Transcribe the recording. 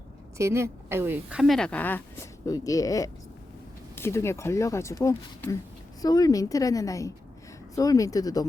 쟤는 아이고, 카메라가 여기에 기둥에 걸려가지고. 소울민트라는 아이. 소울민트도 너무.